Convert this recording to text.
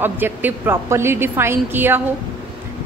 Objective properly define किया हो।